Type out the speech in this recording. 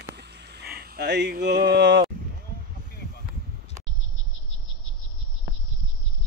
아이고.